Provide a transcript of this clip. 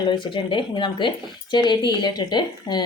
ഒഴിച്ചിട്ടുണ്ട്. ഇനി നമുക്ക് ചെറിയ തീയിലിട്ടിട്ട്.